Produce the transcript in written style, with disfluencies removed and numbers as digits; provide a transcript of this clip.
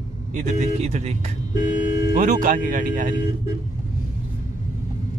इधर देख, इधर देख, वो रुक, आगे गाड़ी आ रही है।